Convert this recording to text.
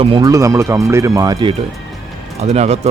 മുള്ള് നമ്മൾ കംപ്ലീറ്റ് മാറ്റിയിട്ട് അതിനകത്ത്.